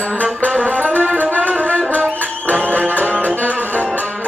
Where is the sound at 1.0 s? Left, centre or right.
Right.